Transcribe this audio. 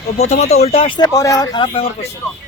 ও প্রথমত উল্টা আসছে, পরে আবার খারাপ ব্যবহার করছে।